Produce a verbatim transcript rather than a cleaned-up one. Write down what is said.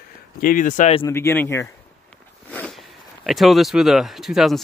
Gave you the size in the beginning here. I towed this with a two thousand.